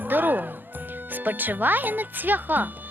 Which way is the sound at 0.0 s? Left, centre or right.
Right.